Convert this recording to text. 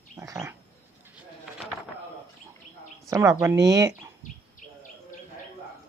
นะคะ สำหรับวันนี้